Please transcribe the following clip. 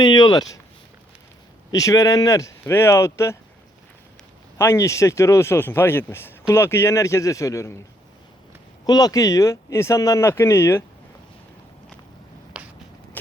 Yiyorlar. İşverenler veyahut da hangi iş sektörü olursa olsun fark etmez. Kul hakkı yiyen herkese söylüyorum bunu. Kul hakkı yiyor, insanların hakkını yiyor.